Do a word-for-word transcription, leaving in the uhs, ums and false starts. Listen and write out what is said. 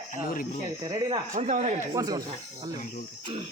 ರೆಡಿನಾ? ಒಂದು ಒಂದು.